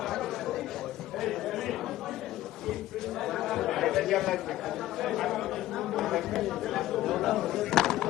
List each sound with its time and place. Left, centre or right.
0.1 s chatter: centre
3.2 s chatter: centre
4.9 s speech: centre